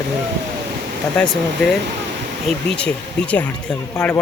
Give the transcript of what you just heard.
ধরে তাতায় সমুদ্রের এই বিচে বিচে হাঁটতে হবে। পাড়।